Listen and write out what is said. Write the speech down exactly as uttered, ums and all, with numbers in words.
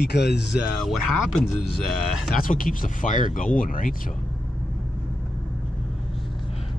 Because uh, what happens is uh, that's what keeps the fire going, right? So.